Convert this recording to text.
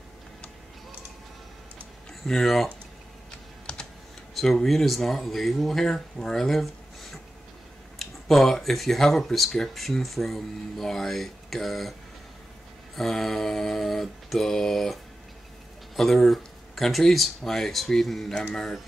Yeah. So weed is not legal here where I live. But if you have a prescription from like the other countries like Sweden, Denmark,